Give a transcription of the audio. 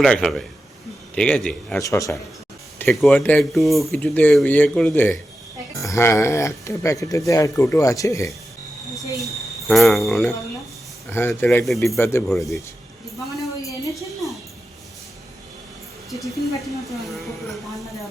খাবে, ঠিক আছে? আর শশা ঠেকুয়াটা একটু কিছুতে ইয়ে করে দে। হ্যাঁ, একটা প্যাকেটেতে আর কোটো আছে। সেই। হ্যাঁ, অনেক। হ্যাঁ, তাহলে একটা ডিব্বাতে ভরে দিস. ডিব্বা মানে ওই এনেছেন না যে টিফিন বাটি মতো ধান্না দেওয়া।